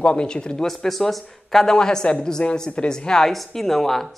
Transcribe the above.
Igualmente entre duas pessoas, cada uma recebe R$ 213 e não há